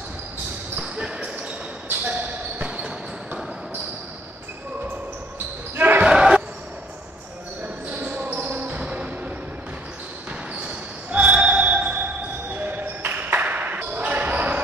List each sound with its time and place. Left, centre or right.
0.7 s basketball bounce: centre
5.8 s basketball bounce: right
6.0 s basketball bounce: centre
7.6 s basketball bounce: right
10.5 s basketball bounce: right
12.5 s ping: right